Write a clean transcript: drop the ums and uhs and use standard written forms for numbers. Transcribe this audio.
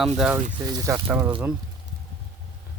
আম দেওয়া হয়েছে, এই যে চারটা আমের ওজন।